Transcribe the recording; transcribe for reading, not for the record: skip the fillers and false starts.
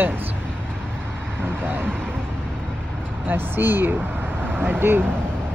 Okay. I see you. I do.